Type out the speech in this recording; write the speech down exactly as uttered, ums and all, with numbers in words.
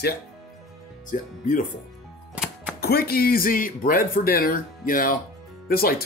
Yeah. See it? Beautiful. Quick, easy bread for dinner. You know, this like